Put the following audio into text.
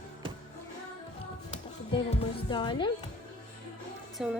Так, дивимось далі. Це у нас